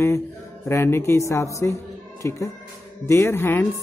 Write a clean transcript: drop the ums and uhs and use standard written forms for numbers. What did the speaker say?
रहने के हिसाब से, ठीक है। Their hands.